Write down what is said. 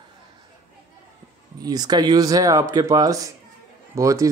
इसका यूज़ है आपके पास बहुत ही।